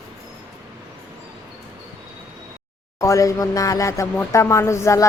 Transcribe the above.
कॉलेजमधनं आला, आता मोठा माणूस झाला.